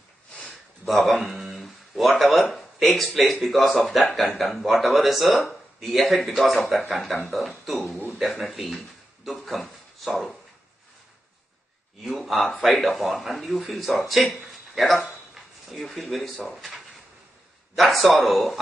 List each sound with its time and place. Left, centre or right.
0.5 s a man's voice: centre
12.0 s a man's voice: centre
17.7 s a man's voice: centre